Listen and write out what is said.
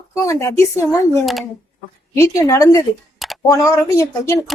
அந்த அதிசயமும் என் வீட்டில் நடந்தது. போன வாரம் என் பையனுக்கு.